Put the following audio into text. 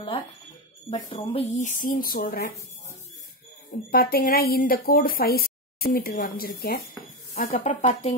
But ரொம்ப ஈஸின்னு சொல்கிறேன். பார்த்தீங்கன்னா இந்த கோடு 5 சென்டிமீட்டர் வரைஞ்சிருக்கேன். அதுக்கப்புறம் பார்த்தீங்கன்னா.